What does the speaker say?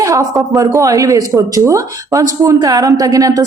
Half cup వరకు oil వేసుకోవచ్చు. 1 spoon కారం, తగినంత.